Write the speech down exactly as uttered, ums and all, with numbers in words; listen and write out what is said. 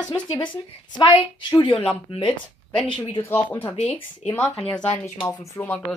Das müsst ihr wissen, zwei Studiolampen mit. Wenn ich ein Video brauche, unterwegs. Immer. Kann ja sein, nicht mal auf dem Flohmarkt oder